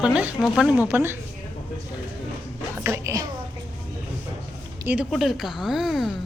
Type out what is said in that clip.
பண்ணு, மூவ் பண்ணு, மூவ் பண்ணு. பார்க்குறேன். இது கூட இருக்கா?